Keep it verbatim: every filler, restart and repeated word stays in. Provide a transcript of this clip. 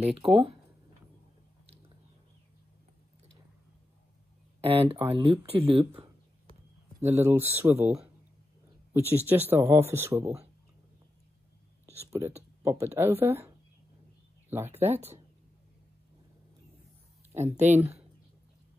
Leadcore, and I loop to loop the little swivel, which is just a half a swivel. Just put it, pop it over like that, and then